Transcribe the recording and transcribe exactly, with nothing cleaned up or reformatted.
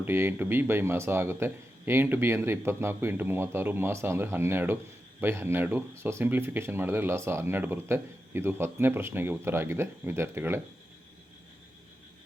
A into B by ಮಸ ಆಗುತ್ತೆ. A into B ಅಂದರೆ ಇಪ್ಪತ್ನಾಲ್ಕು ಇಂಟು ಮೂವತ್ತಾರು, ಮಸ ಅಂದರೆ ಹನ್ನೆರಡು ಬೈ ಹನ್ನೆರಡು. ಸೊ ಸಿಂಪ್ಲಿಫಿಕೇಷನ್ ಮಾಡಿದ್ರೆ ಲಸ ಹನ್ನೆರಡು ಬರುತ್ತೆ. ಇದು ಹತ್ತನೇ ಪ್ರಶ್ನೆಗೆ ಉತ್ತರ ಆಗಿದೆ ವಿದ್ಯಾರ್ಥಿಗಳೇ.